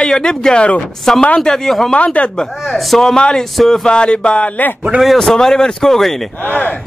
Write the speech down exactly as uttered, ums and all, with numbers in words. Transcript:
Iyo dhib gaaro, samaanteed iyo xumaanteedba Soomaali soofaali baa leh. Wadhamayo, Soomaali baan isku ogeyne.